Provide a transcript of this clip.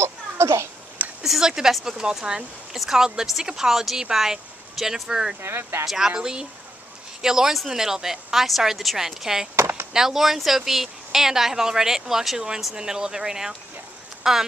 Okay. This is like the best book of all time. It's called Lipstick Apology by Jennifer Jabaley. Yeah, Lauren's in the middle of it. I started the trend, okay? Now Lauren, Sophie, and I have all read it. Well, actually, Lauren's in the middle of it right now. Yeah.